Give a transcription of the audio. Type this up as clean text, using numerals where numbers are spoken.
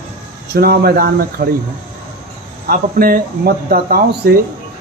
चुनाव मैदान में खड़ी हैं। आप अपने मतदाताओं से